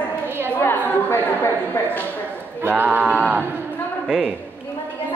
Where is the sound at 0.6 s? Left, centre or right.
Left.